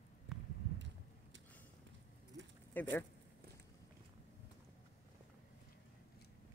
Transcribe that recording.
Hey, bear.